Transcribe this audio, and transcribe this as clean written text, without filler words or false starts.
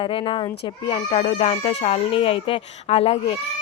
సరేనా అని చెప్పి అంటాడు. దాంతో శాలిని అయితే అలాగే.